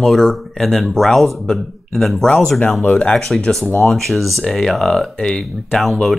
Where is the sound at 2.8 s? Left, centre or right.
Left.